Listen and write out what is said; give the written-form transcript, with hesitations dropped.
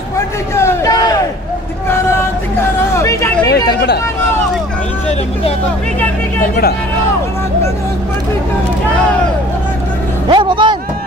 ತಲ್ಬೇಡ.